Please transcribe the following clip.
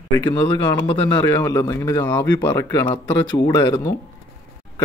കഴിക്കുന്നത് കാണുമ്പോൾ തന്നെ അറിയാമല്ലോ, ഇങ്ങനെ ആവി പറക്കുകയാണ്, അത്ര ചൂടായിരുന്നു.